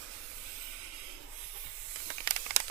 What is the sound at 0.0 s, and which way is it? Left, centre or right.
Steam, right.